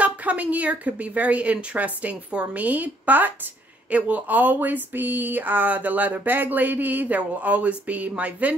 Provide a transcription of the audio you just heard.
Upcoming year could be very interesting for me, but it will always be the Leather Bag Lady. There will always be my